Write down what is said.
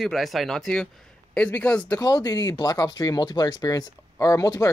But I decided not to, is because the Call of Duty Black Ops 3 multiplayer experience, or multiplayer